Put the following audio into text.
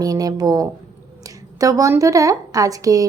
নেব। তো বন্ধুরা, আজকে।